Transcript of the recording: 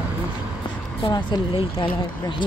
कमा सल्लैत अला इब्राहीम।